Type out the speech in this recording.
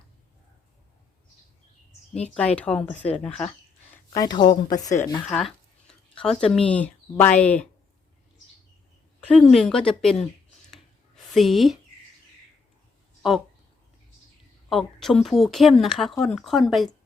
นี่ไกรทองประเสริฐนะคะ ไกรทองประเสริฐนะคะ เขาจะมีใบ ครึ่งหนึ่งก็จะเป็น สี ออกชมพูเข้มนะคะ ค่อนไป